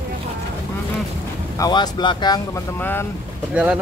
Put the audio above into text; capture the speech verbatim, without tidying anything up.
Mm-mm. Awas belakang teman-teman. Perjalanan.